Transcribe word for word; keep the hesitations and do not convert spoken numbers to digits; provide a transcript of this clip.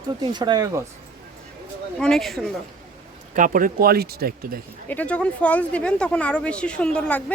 তিনশো টাকা গজ। অনেক সুন্দর। কাপড়ের কোয়ালিটিটা একটু দেখেন। এটা যখন ফলস দিবেন তখন আরো বেশি সুন্দর লাগবে।